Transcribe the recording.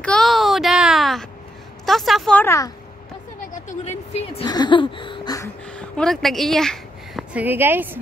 Go da. Tosa fora. Asa nag atong Renfit? Murag tag-iya. Sige guys.